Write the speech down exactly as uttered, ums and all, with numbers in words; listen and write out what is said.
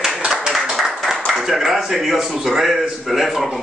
Muchas gracias, diga sus redes, su teléfono.